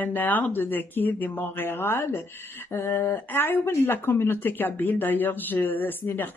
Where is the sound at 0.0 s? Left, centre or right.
Left.